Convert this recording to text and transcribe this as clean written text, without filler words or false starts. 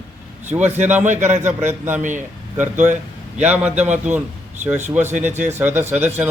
शिवसेनामय करायचा प्रयत्न आम्ही करतोय. या माध्यमातून शिवसेनेचे सदस्य.